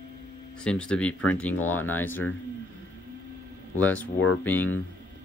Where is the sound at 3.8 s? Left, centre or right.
Centre.